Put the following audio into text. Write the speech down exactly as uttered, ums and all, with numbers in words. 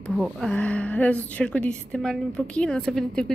Boh, eh, adesso cerco di sistemarli un pochino, se vedete qui.